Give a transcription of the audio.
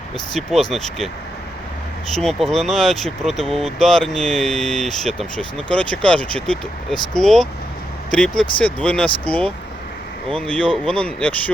Ось ці позначки. Шумопоглинаючі, противоударні і ще там щось. Ну, коротше кажучи, тут скло, триплекси, двойне скло. Воно, якщо